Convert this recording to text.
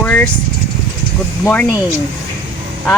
Good morning.